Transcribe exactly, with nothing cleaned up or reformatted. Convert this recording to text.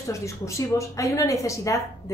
Discursivos hay una necesidad de